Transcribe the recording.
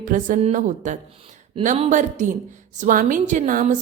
प्रसन्न होतात. नंबर 3, स्वामींचे नाम.